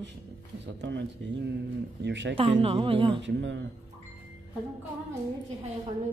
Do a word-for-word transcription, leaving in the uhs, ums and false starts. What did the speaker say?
Sao tao mà chỉ nhiều sai. Ta nó mà nhở. Chỉ mà. Không có mà chỉ hay.